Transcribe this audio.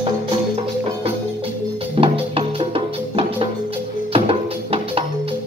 (no speech)